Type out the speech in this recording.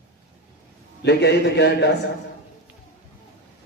लेके आइए तो क्या है टास्क?